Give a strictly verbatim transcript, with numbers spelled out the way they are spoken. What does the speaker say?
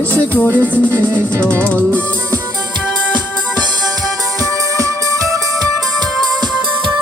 সে করেছিলে চল।